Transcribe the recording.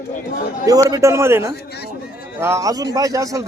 Pure beetle मध्ये ना? अजून पाहिजे असेल.